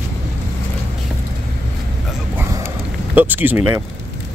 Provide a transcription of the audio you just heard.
Oh, excuse me, ma'am.